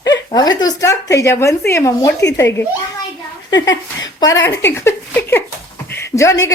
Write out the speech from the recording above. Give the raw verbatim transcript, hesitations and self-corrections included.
હવે તું સ્ટક થઈ જા બંસી, એમાં મોટી થઈ ગઈ. પરાણે જો નીકળી.